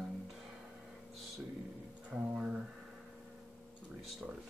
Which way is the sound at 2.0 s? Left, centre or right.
Centre.